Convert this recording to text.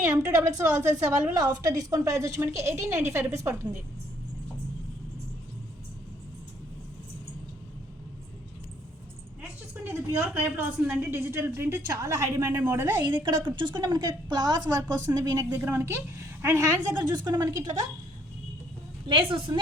M to XXL all size available. After discount price వచ్చి మనకి 1895 rupees పడుతుంది. Next చూసుకుంటే ఇది ప్యూర్ క్రేప్లో వస్తుందండి. డిజిటల్ ప్రింట్, చాలా high demanded model ఇది. ఇక్కడ చూసుకుంటే మనకి క్లాస్ వర్క్ వస్తుంది వీనెక్ దగ్గర మనకి. అండ్ హ్యాండ్స్ దగ్గర చూసుకుంటే మనకి ఇట్లాగా లేస్ వస్తుంది.